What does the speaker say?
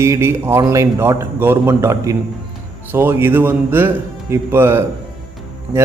cedonline.government.in. So இது வந்து இப்போ.